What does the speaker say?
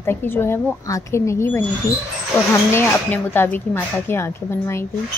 माता की जो है वो आंखें नहीं बनी थी, तो हमने अपने मुताबिक ही माता की आंखें बनवाई थी।